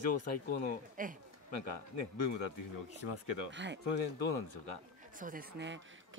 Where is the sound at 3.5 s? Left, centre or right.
Right.